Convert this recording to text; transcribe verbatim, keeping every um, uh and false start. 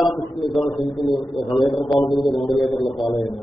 అనిపిస్తుంది చాలా సింపుల్, ఒక లీటర్ పాలు మీద రెండు లీటర్ల పాలు.